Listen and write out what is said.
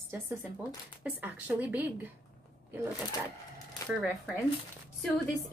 Just so simple. It's actually big. You look at that for reference. So this